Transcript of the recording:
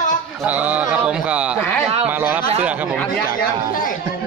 ครับผมก็ มารอรับเสื้อครับผมจาก